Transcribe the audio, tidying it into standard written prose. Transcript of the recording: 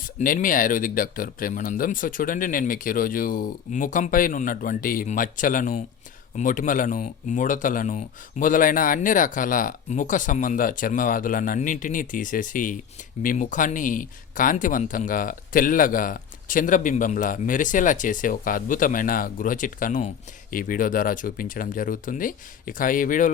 నేను మీ ayurvedic doctor Premanandam. So చూడండి, నేను మీకు ఈరోజు ముఖంపైన ఉన్నటువంటి మచ్చలను, మొటిమలను, ముడతలను మొదలైన అన్ని రకాల ముఖ సంబంధ చర్మవ్యాధులన్నింటినీ తీసేసి మీ ముఖాన్ని కాంతివంతంగా, తెల్లగా, చంద్రబింబంలా మెరిసేలా చేసే ఒక అద్భుతమైన గృహ చిట్కాను ఈ వీడియో ద్వారా చూపించడం జరుగుతుంది. ఇక ఈ వీడియోలో